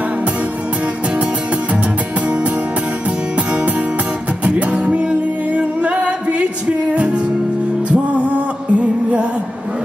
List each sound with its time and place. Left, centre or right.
4.5 s music: right